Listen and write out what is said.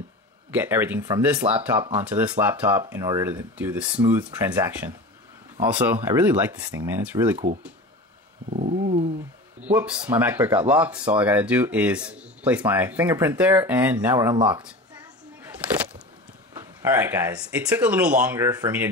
Get everything from this laptop onto this laptop in order to do the smooth transaction. Also, I really like this thing, man. It's really cool. Ooh. Whoops, my MacBook got locked, so all I got to do is place my fingerprint there, and now we're unlocked. All right, guys, it took a little longer for me to